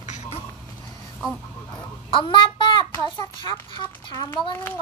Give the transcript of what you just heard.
엄마 아빠 벌써 다 밥 다 먹는.